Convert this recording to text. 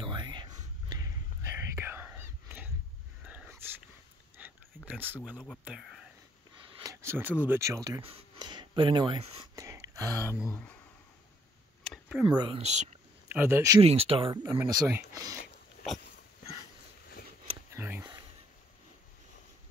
Anyway, there you go. I think that's the willow up there. So it's a little bit sheltered. But anyway, primrose, or the shooting star, I'm going to say. Anyway.